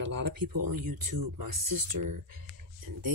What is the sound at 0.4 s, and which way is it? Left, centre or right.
Speech, right.